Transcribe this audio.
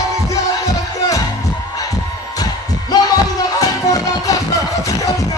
Nobody no hype on that black girl.